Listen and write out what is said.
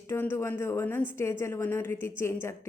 ಎಷ್ಟೊಂದು ಒಂದೊಂದು ಸ್ಟೇಜಲ್ಲಿ ಒಂದೊಂದು ರೀತಿ ಚೇಂಜ್ ಆಗ್ತಿದೆ.